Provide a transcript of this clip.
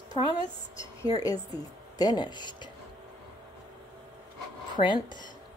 Promised, here is the finished print.